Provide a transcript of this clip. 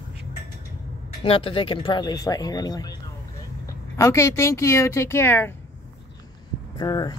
Not that they can probably fight here anyway. Okay, thank you. Take care. Grr.